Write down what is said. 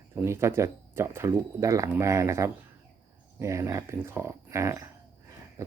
ตรงนี้ก็จะเจาะทะลุด้านหลังมานะครับ เนี่ยนะเป็นขอบนะฮะ